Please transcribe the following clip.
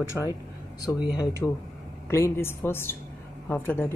Right, so we have to clean this first. After that